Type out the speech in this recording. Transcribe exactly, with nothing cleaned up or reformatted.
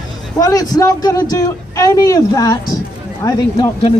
Well, it's not going to do any of that. I think not going to.